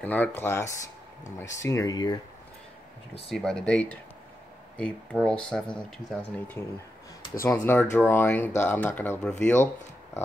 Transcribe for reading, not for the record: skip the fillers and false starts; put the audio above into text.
In art class in my senior year, as you can see by the date, April 7th of 2018. This one's another drawing that I'm not going to reveal.